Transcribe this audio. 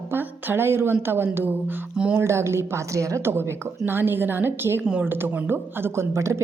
ತಳ ಇರುವಂಥ ಒಂದು ಮೋಲ್ಡ್ ಆಗಲಿ ಪಾತ್ರೆಯಾರ ತೊಗೋಬೇಕು. ನಾನು ಕೇಕ್ ಮೋಲ್ಡ್ ತೊಗೊಂಡು ಅದಕ್ಕೊಂದು ಬಟರ್.